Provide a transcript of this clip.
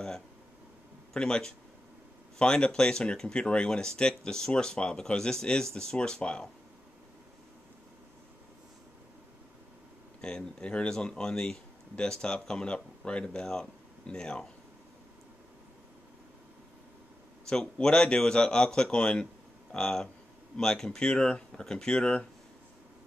Pretty much find a place on your computer where you want to stick the source file, because this is the source file. And here it is on the desktop coming up right about now. So what I do is I'll click on my computer or computer.